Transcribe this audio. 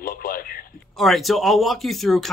Look like? All right, so I'll walk you through